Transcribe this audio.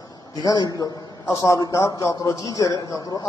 ဒီကနေပြီးတော့ အစဟာဘီကဟဖ် ကျွန်တော်တို့ကြီးကျယ်တယ်။ ကျွန်တော်တို့